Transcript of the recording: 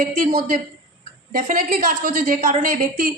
ব্যক্তির মধ্যে ডেফিনেটলি কাজ করছে, যে কারণে এই ব্যক্তি।